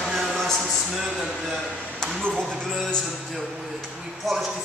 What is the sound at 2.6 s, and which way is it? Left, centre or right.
Music, centre.